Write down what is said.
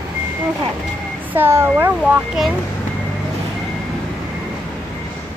Okay, so we're walking.